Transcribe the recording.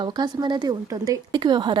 అవకాశం అనేది ఉంటుంది. ఆర్థిక వ్యవహారాలు.